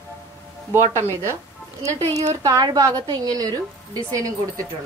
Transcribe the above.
Bottom ഇത്. എന്നിട്ട് ഈ ഒരു താഴ്ഭാഗത്ത് ഇങ്ങനെ ഒരു ഡിസൈനും കൊടുത്തിട്ടുണ്ട്.